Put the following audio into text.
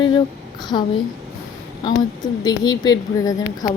লোক খাবে, আমার তো দেখেই পেট ভরে গেছে, আমি খাবো।